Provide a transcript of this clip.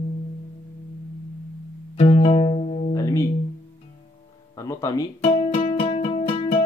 المي، النوتة مي.